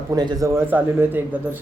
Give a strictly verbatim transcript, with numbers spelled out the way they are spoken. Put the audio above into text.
पुण्याच्या जवळच आलेलो आहे, ते एकदा दर्शन.